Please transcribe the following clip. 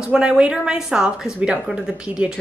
When I weighed her myself, because we don't go to the pediatrician